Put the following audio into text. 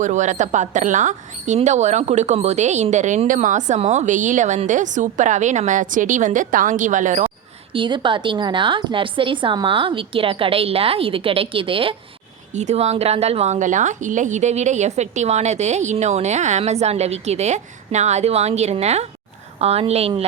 ஒரு உரத்தை பார்த்துடலாம். இந்த உரம் கொடுக்கும்போது இந்த 2 மாதமும் வெயிலை வந்து சூப்பராகவே நம்ம செடி வந்து தாங்கி வளரும். இது பார்த்திங்கன்னா நர்சரி சாமான் விற்கிற கடையில் இது கிடைக்கிது. இது வாங்குறாந்தால் வாங்கலாம், இல்லை இதை விட எஃபெக்டிவானது இன்னொன்று அமேசானில் விற்கிது. நான் அது வாங்கியிருந்தேன் ஆன்லைனில்.